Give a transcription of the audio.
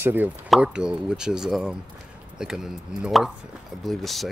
City of Porto, which is like in the north, I believe the